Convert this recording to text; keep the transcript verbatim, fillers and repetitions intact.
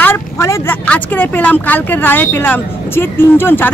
তার ফলে আজকের পেলাম, কালকের রায়ে পেলাম যে তিনজন যাদের।